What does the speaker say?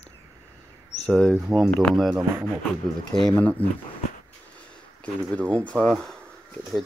So while I'm doing that, I might put a bit of a cam in it and give it a bit of oomph, get the head.